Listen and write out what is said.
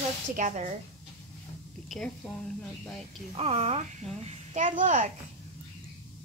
Live together. Be careful, it might bite you. Aw. No? Dad, look.